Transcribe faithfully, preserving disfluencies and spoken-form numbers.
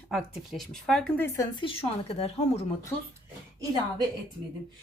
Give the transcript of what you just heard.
Aktifleşmiş. Farkındaysanız hiç şu ana kadar hamuruma tuz ilave etmedim.